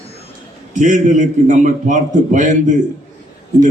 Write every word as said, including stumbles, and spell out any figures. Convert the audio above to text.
தேர்தலுக்கு நம்மை பார்த்து பயந்து இந்த.